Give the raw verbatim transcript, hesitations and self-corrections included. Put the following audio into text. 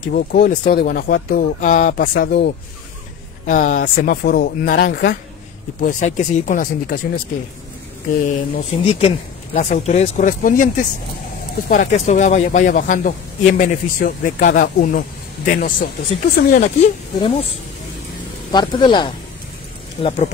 Equivoco, el estado de Guanajuato ha pasado a semáforo naranja y pues hay que seguir con las indicaciones que, que nos indiquen las autoridades correspondientes, pues para que esto vaya, vaya bajando y en beneficio de cada uno de nosotros. Incluso miren, aquí tenemos parte de la, la